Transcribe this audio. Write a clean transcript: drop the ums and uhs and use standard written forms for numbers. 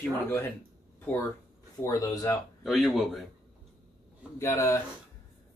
You want to go ahead and pour 4 of those out. Oh, you will be. Got a.